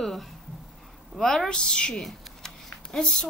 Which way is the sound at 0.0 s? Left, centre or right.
Centre.